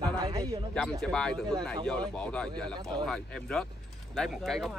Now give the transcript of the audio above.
Châm sẽ bay từ hướng này vô lập bộ thôi, giờ lập bộ thôi, em rớt lấy một cái góc.